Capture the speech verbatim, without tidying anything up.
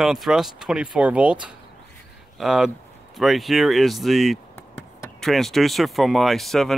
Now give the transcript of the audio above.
Pound thrust, twenty-four volt. Uh, right here is the transducer for my seven.